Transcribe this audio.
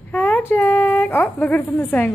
Hi, Jack. Oh, look at it from this angle.